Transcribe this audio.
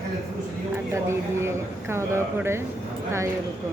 আড্ডা দিয়ে দিয়ে খাওয়া দাওয়া করে, তাই এরকম।